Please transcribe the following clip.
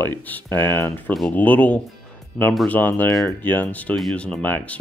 Plates. And for the little numbers on there, again, still using a Max.